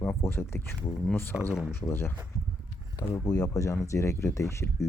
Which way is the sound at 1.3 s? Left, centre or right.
Centre.